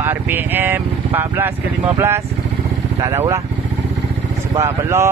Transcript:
RPM 14 ke 15, tak tahulah. Sebab belah.